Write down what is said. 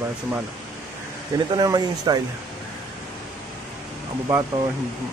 Sumala. Ganito na yung magiging style. Ang babato,